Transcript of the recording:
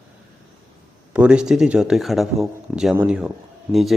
পরিস্থিতি যতই খারাপ হোক, যেমনই হোক, নিজে।